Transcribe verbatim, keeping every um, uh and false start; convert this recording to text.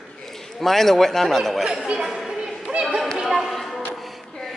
Am I in the way? No, I'm not in the way. Come here, come here, Peter.